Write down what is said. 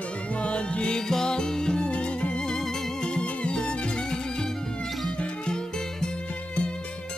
Kewajibanmu.